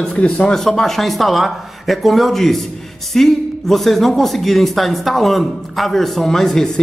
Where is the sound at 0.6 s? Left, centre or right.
Centre.